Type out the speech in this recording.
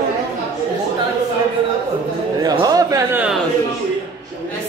Errou, Fernando!